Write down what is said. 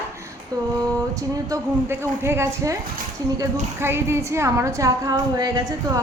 তো চিনি তো ঘুম থেকে উঠে গেছে, চিনিকে দুধ খাইয়ে দিয়েছি, আমারও চা খাওয়া হয়ে গেছে। তো।